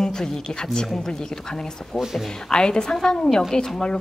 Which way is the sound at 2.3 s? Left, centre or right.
Centre.